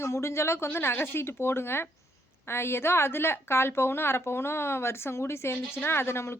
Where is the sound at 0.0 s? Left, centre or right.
Left.